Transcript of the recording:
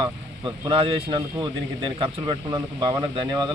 పునాది వేసినందుకు, దీనికి ఖర్చులు పెట్టుకున్నందుకు బాబన్నకు ధన్యవాదాలు.